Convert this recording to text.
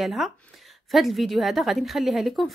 ديالها في هذا الفيديو هذا غادي نخليها لكم.